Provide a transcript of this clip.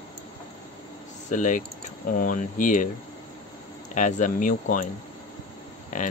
Select on here as a MuCoin and